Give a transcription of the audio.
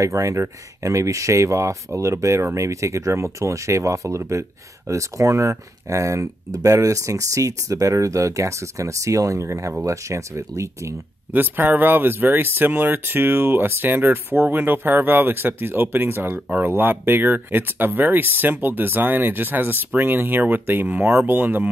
Grinder and maybe shave off a little bit, or maybe take a Dremel tool and shave off a little bit of this corner. And the better this thing seats, the better the gasket's going to seal, and you're going to have a less chance of it leaking. This PowerValve is very similar to a standard 4-window power valve, except these openings are a lot bigger. It's a very simple design. It just has a spring in here with a marble, and the